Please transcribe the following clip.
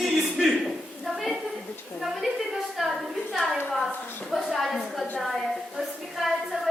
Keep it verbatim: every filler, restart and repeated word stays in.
І сміх. Знаменитий, знаменитий наш табір вітає вас, бажання складає, усміхається.